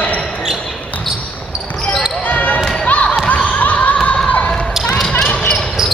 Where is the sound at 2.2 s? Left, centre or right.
Left.